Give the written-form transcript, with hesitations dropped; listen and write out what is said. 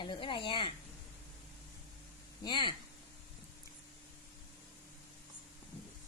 Lưỡi ra nha. Nha.